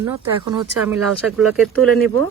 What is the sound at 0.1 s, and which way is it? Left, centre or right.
Speech, centre.